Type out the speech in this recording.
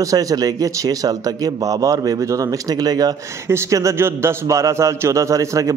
Size से लेके 6 साल तक के बाबा और बेबी दोनों मिक्स निकलेगा। इसके अंदर जो 10-12 साल 14 साल इस तरह के।